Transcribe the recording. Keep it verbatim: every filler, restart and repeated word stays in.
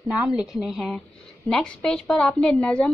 नाम लिखने हैं। नेक्स्ट पेज पर आपने नज़म।